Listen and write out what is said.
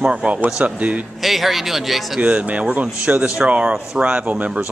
SmartVault. What's up, dude? Hey, how are you doing, Jason? Good, man. We're going to show this to our Thriveal members.